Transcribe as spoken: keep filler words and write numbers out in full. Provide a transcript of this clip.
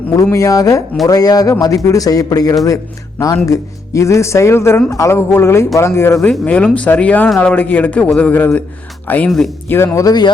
முழுமையாக முறையாக மதிப்பீடு செய்யப்படுகிறது. நான்கு, இது செயல்திறன் அளவுகோல்களை வழங்குகிறது, மேலும் சரியான நடவடிக்கை எடுக்க உதவுகிறது. ஐந்து, இதன் உதவியால்.